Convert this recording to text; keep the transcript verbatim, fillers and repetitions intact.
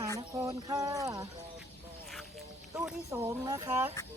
หานครค่ะ ตู้ที่สองนะคะ